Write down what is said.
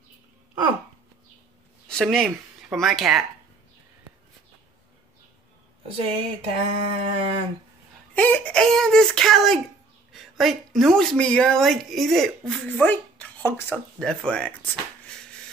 Oh, same name for my cat. Satan. And this cat like knows me. Like is it like talks so different.